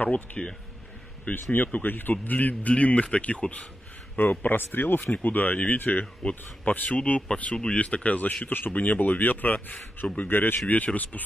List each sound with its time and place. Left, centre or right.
0.0 s speech: left
1.5 s speech: left
4.2 s speech: left
8.5 s speech: left
10.7 s speech: left